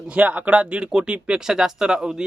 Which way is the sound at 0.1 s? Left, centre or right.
Right.